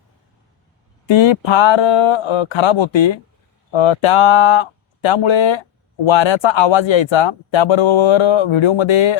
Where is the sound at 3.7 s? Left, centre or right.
Left.